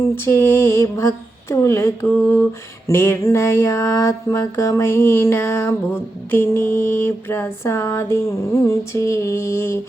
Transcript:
భక్తులకు నిర్ణయాత్మకమైన బుద్ధిని ప్రసాదించి.